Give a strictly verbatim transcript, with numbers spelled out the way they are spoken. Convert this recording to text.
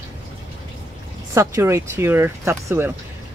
saturate your topsoil.